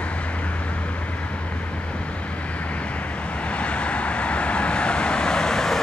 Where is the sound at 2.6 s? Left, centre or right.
Left; by 5.8 s centre.